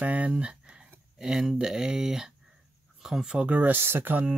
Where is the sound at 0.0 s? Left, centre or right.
Centre.